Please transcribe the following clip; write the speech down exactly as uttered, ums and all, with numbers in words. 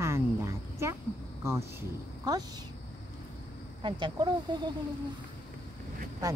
パンダちゃん、ゴシゴシ。パンちゃん、コロン。パン。